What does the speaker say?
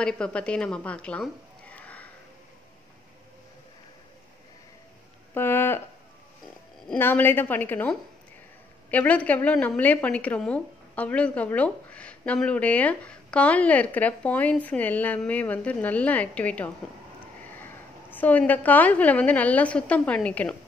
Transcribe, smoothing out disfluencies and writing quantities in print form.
இப்போ பற்றி நம்ம பார்க்கலாம். இப்போ நாமளே தான் பண்ணிக்கணும். எவ்வளோத்துக்கு எவ்வளோ நம்மளே பண்ணிக்கிறோமோ அவ்வளோத்துக்கு அவ்வளோ நம்மளுடைய காலில் இருக்கிற பாயிண்ட்ஸுங்க எல்லாமே வந்து நல்லா ஆக்டிவேட் ஆகும். ஸோ இந்த கால்களை வந்து நல்லா சுத்தம் பண்ணிக்கணும்.